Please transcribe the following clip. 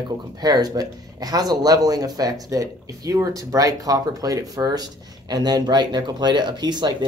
Nickel compares, but it has a leveling effect that if you were to bright copper plate it first and then bright nickel plate it, a piece like